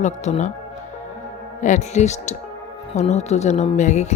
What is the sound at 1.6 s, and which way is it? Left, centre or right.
Speech, left.